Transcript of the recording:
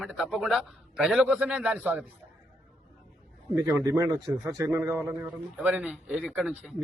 అంటే తప్పకుండా ప్రజల కోసం నేను దాన్ని స్వాగతిస్తాను. మీకు ఏమైనా డిమాండ్ వచ్చింది సార్ చైర్మన్ కావాలని ఎవరన్నా? ఎవరిని? ఏది ఇక్కడ నుంచి?